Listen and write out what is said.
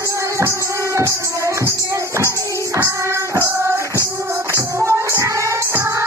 (no speech)